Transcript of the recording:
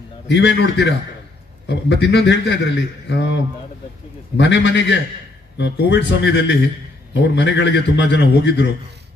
ನೀವೇ ನೋಡ್ತೀರಾ. ಮತ್ತೆ ಇನ್ನೊಂದು ಹೇಳ್ತಾ ಇದ್ರಲ್ಲಿ, ಮನೆ ಮನೆಗೆ ಕೋವಿಡ್ ಸಮಯದಲ್ಲಿ ಅವ್ರ ಮನೆಗಳಿಗೆ ತುಂಬಾ ಜನ ಹೋಗಿದ್ರು.